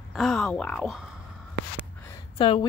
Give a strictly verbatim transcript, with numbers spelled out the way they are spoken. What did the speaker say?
Oh, wow. So we